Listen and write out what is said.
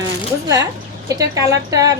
বুঝলা, এটার কালারটা।